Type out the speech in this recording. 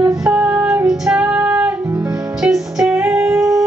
For a time, just stay.